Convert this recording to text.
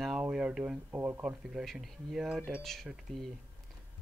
Now we are doing all configuration here. That should be.